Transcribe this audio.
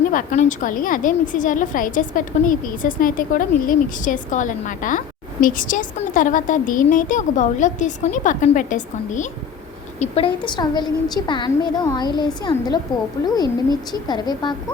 పక్కన ఉంచుకోవాలి. అదే మిక్సీ జార్లో ఫ్రై చేసి పెట్టుకుని ఈ పీసెస్ని అయితే కూడా మళ్ళీ మిక్స్ చేసుకోవాలన్నమాట. మిక్స్ చేసుకున్న తర్వాత దీన్ని అయితే ఒక బౌల్లోకి తీసుకొని పక్కన పెట్టేసుకోండి. ఇప్పుడైతే స్టవ్ వెలిగించి ప్యాన్ మీద ఆయిల్ వేసి అందులో పోపులు, ఎండుమిర్చి, కరివేపాకు.